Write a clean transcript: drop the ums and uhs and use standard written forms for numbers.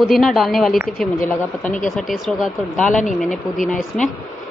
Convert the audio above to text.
पुदीना डालने वाली थी, फिर मुझे लगा पता नहीं कैसा टेस्ट होगा, तो डाला नहीं मैंने पुदीना इसमें।